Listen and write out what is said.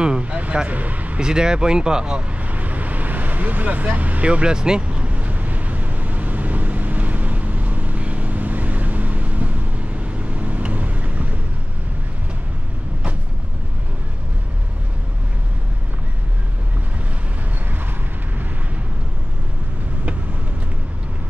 22.5. ඔව්. ටියුබ්ලස් ඈ. ටියුබ්ලස් නේ.